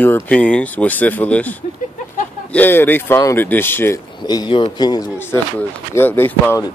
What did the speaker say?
Europeans with syphilis. Yeah, they founded this shit. They Europeans with syphilis. Yep, they founded.